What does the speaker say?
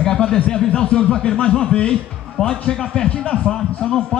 Para descer, avisar o senhor vaqueiro mais uma vez. Pode chegar pertinho da faixa, só não pode.